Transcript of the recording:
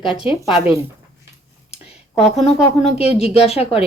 কাছে পাবেন। কখনো কখনো কেউ জিজ্ঞাসা করে।